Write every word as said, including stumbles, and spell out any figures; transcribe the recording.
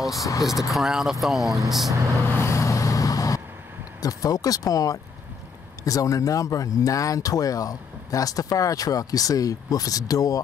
Is the crown of thorns. The focus point is on the number nine twelve. That's the fire truck you see with its door.